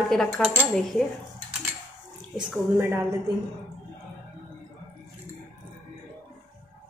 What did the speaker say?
के रखा था, देखिए इसको भी मैं डाल देती हूँ।